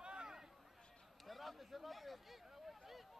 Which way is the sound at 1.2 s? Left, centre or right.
Centre.